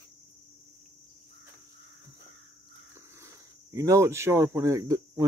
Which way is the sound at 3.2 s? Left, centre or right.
Centre.